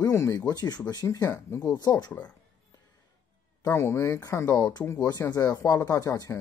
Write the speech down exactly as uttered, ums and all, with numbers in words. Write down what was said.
不用美国技术的芯片能够造出来。但我们看到中国现在花了大价钱。